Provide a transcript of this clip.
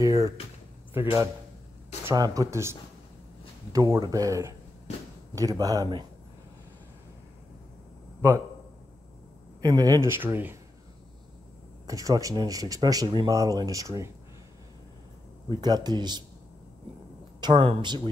Here, figured I'd try and put this door to bed, get it behind me. But in the industry, construction industry, especially remodel industry, we've got these terms that we